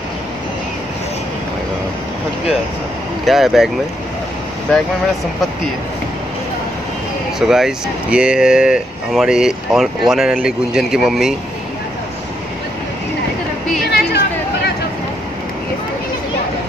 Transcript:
थक गया। क्या है बैग में? बैग में मेरा संपत्ति है। सो गाइस ये है हमारे one and only Gunjan की मम्मी।